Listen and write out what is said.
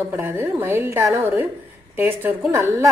மைல்டான ஒரு டேஸ்ட் இருக்கும், நல்லா.